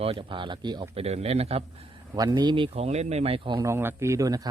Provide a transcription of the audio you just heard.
ก็จะพาลักกี้ออกไปเดินเล่นนะครับ วันนี้มีของเล่นใหม่ๆของน้องลักกี้ด้วยนะครับ